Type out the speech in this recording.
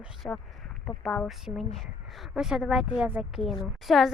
Все попалося мені. Ну все, давайте я закину. Все.